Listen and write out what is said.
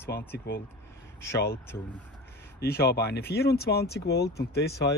20 Volt Schaltung. Ich habe eine 24 Volt und deshalb